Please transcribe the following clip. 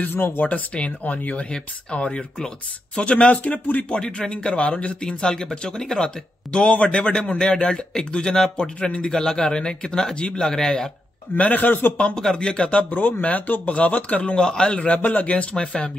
Is no water stain on your hips or your clothes. सोचो मैं उसकी ना पूरी पॉटी ट्रेनिंग करवा रहा हूँ, जैसे 3 साल के बच्चों को नहीं करवाते। दो बड़े बड़े मुंडे अडल्ट एक दूसरे ना पॉटी ट्रेनिंग की गल्ला कर रहे हैं, कितना अजीब लग रहा है यार। मैंने खैर उसको पंप कर दिया, कहता ब्रो मैं तो बगावत कर लूंगा, I rebel against my family.